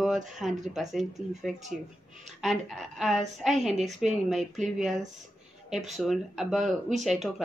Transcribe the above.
100% effective. And as I had explained in my previous episode about which I talked